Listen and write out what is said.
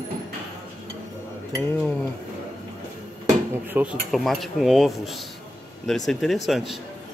Tem um choço de tomate com ovos. Deve ser interessante.